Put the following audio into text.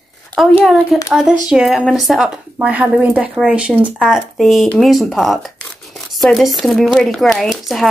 Oh yeah, and this year I'm going to set up my Halloween decorations at the amusement park. So this is going to be really great to have.